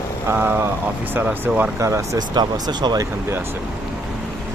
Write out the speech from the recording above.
Officer আছে, worker আছে, staff আছে, সবাই এখান দিয়ে আসে।